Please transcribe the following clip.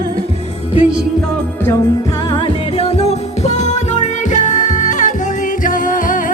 근심 걱정 다 내려놓고 놀자 놀자.